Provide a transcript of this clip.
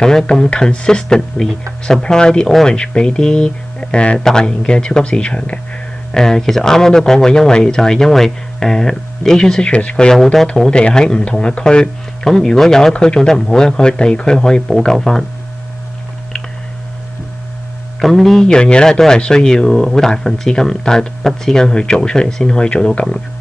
咁咧咁 consistently supply 啲 orange 俾啲大型嘅超級市場嘅。其實啱啱都講過，就係因為Asian Citrus 佢有好多土地喺唔同嘅區，咁如果有一區種得唔好咧，佢第二區可以補救翻。咁呢樣嘢咧都係需要好大份資金、大筆資金去做出嚟先可以做到咁嘅。